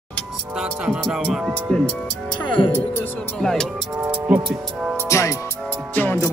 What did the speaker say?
Start another one. Hey, you guys don't know. Life, profit, price. It's on the.